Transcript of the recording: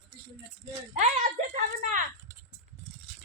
এই, আর যেতে হবে না।